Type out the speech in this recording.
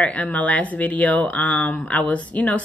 In my last video, I was, you know,